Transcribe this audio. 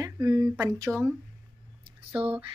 Panchong. So.